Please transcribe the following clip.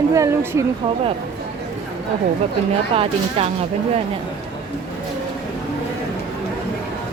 เพื่อนๆลูกชิ้นเขาแบบ โอ้โห แบบเป็นเนื้อปลาจริงจังอ่ะเพื่อนๆเนี่ย